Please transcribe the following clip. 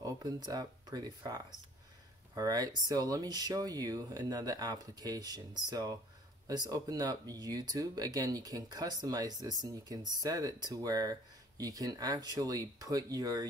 Opens up pretty fast. All right, so let me show you another application. So let's open up YouTube. Again, you can customize this and you can set it to where you can actually put your